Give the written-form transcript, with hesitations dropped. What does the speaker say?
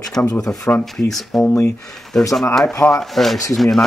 Which comes with a front piece only. There's an iPod, excuse me, an